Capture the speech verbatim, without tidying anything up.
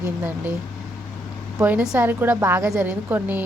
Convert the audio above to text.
జరిగిందండి. పోయినసారి కూడా బాగా జరిగింది. కొన్ని.